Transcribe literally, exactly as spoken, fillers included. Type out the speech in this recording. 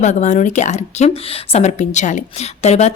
భగవానుడికి అర్ఘ్యం సమర్పించాలి. తరువాత.